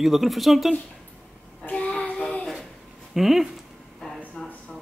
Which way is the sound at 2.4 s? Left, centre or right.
Centre.